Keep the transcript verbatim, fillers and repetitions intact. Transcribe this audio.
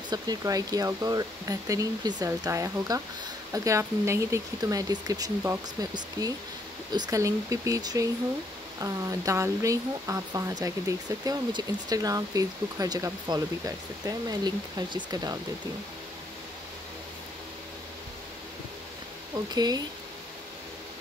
सबने ट्राई किया होगा और बेहतरीन रिज़ल्ट आया होगा। अगर आपने नहीं देखी तो मैं डिस्क्रिप्शन बॉक्स में उसकी उसका लिंक भी भेज रही हूँ, डाल रही हूँ, आप वहाँ जाके देख सकते हैं। और मुझे इंस्टाग्राम, फेसबुक हर जगह पर फॉलो भी कर सकते हैं, मैं लिंक हर चीज़ का डाल देती हूँ। ओके।